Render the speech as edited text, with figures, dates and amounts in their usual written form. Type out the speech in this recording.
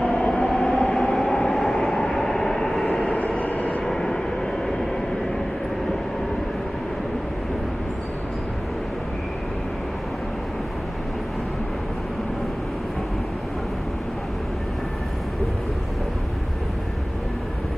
(no speech)